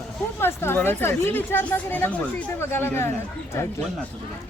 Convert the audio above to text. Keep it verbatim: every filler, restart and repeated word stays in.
खूप मस्त. असं कधी विचार न केलेल्या गोष्टी इथे बघायला मिळाल्या. खूप छान. बोल ना तुझं.